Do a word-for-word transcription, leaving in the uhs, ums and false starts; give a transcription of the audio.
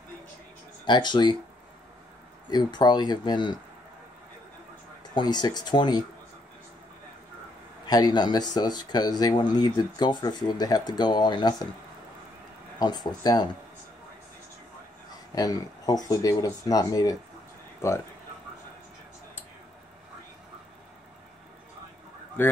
Actually, it would probably have been twenty-six twenty had he not missed those, because they wouldn't need to go for the field. They have to go all or nothing on fourth down. And hopefully they would have not made it. But they're